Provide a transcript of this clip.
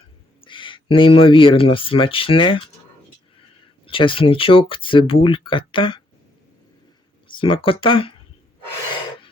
Неймовірно смачне. Часничок, цибулька та смакота.